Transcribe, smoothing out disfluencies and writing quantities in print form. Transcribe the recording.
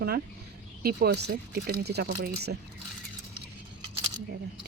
সোনার টিপও আছে, টিপটা নিচে চাপা পড়ে গেছে।